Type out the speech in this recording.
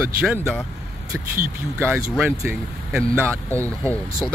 Agenda to keep you guys renting and not own homes. So.